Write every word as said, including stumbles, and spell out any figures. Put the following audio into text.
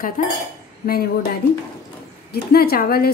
था मैंने वो डाली। जितना चावल है।